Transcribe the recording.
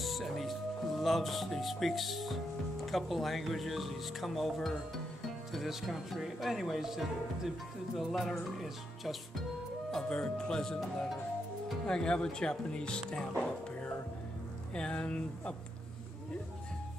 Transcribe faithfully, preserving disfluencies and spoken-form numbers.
And he loves, he speaks a couple languages. He's come over to this country. Anyways, the, the, the letter is just a very pleasant letter. I have a Japanese stamp up here and a.